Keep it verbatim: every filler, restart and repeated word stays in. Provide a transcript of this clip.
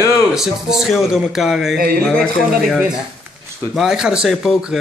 We zitten te schreeuwen door elkaar heen. Maar Hey, jullie weten gewoon dat ik win, hè? Maar ik ga dus even pokeren.